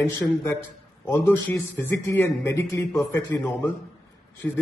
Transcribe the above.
Mentioned that although she is physically and medically perfectly normal, she's